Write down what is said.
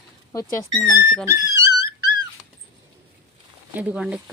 వచ్చేస్తుంది మంచిగానే. ఇదిగోండి.